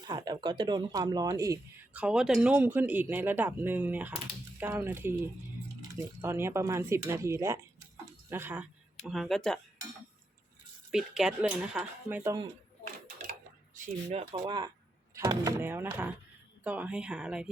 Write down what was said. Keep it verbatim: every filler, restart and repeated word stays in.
ผัดก็จะโดนความร้อนอีก เขาก็จะนุ่มขึ้นอีกในระดับหนึ่งเนี่ยค่ะ เก้า นาที นี่ตอนนี้ประมาณ สิบ นาทีแล้ว นะคะบางครั้งก็จะ ปิดแก๊สเลยนะคะ ไม่ต้อง ชิมด้วยเพราะว่าทำอยู่แล้วนะคะ ก็ให้หาอะไรที่